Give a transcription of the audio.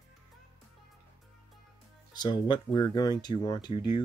So what we're going to want to do